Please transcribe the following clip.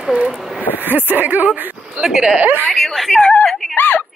Circle. Look at her. No idea what's even happening.